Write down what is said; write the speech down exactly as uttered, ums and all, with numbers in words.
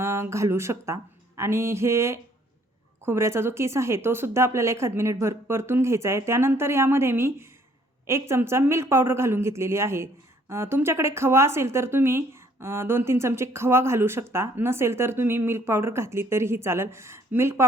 घालू शकता. आणि हे खोबऱ्याचा जो किस आहे तो सुद्धा आपल्याला एखाद मिनिटभर परतून घ्यायचा आहे. त्यानंतर यामध्ये मी एक चमचा मिल्क पावडर घालून घेतलेली आहे. तुमच्याकडे खवा असेल तर तुम्ही दोन तीन चमचे खवा घालू शकता, नसेल तर तुम्ही मिल्क पावडर घातली तरीही चालेल. Milk powder.